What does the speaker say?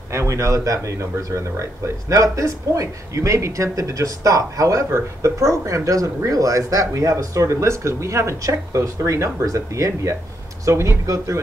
And we know that that many numbers are in the right place. Now at this point, you may be tempted to just stop. However, the program doesn't realize that we have a sorted list because we haven't checked those three numbers at the end yet. So we need to go through.